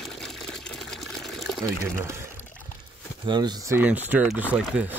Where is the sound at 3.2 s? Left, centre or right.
Centre.